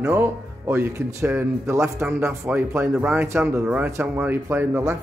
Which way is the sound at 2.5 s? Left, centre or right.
Right.